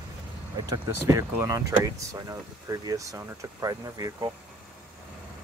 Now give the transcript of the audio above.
I took this vehicle in on trade, so I know that the previous owner took pride in their vehicle.